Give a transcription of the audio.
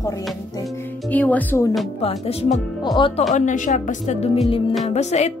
Kuryente. Iwas sunog pa. Tapos mag-auto on na siya basta dumilim na. Basta.